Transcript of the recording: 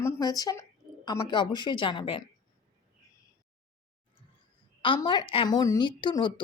হয়েছেন আমাকে অবশ্যই জানাবেন। আমার এমন নিত্য নতুন।